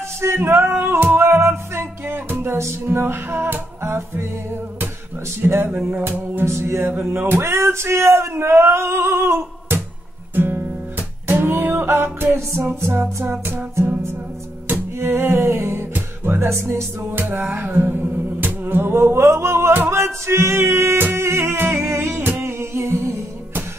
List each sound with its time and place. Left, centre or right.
0.2 s music: right
3.8 s speech: right
5.4 s music: right
6.4 s speech: right
10.3 s music: right
20.2 s speech: right
21.0 s music: right